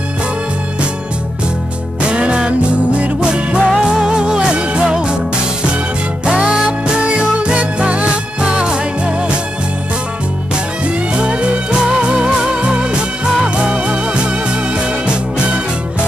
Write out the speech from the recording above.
And I knew it would grow and grow after you lit my fire. You wouldn't throw on the coal.